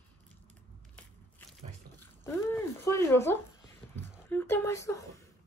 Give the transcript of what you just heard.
맛있어. 소리 들었어? 진짜 맛있어.